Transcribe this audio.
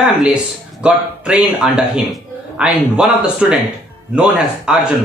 Families got trained under him, and one of the students known as Arjun.